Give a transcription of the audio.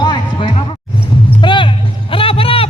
Points by number Pre! Harap, harap!